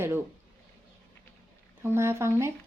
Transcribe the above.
ลูก ทองมาฟังไหม